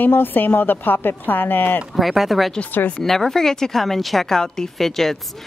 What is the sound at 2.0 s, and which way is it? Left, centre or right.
Speech, centre.